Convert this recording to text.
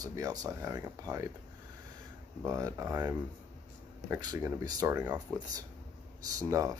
I'd be outside having a pipe, but I'm actually going to be starting off with snuff.